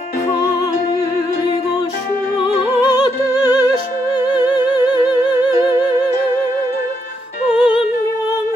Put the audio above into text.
하늘이 것이었듯이.